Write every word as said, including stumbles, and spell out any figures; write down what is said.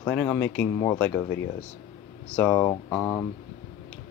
Planning on making more LEGO videos. So, um,